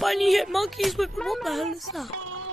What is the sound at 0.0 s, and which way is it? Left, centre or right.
Speech, centre.